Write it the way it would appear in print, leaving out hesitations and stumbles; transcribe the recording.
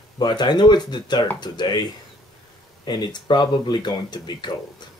But I know it's the 3rd today, and it's probably going to be cold.